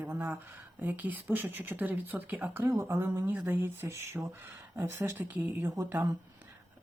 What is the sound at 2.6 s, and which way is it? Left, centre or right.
Speech, right.